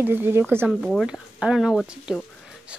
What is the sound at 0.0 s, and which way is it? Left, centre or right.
Speech, centre.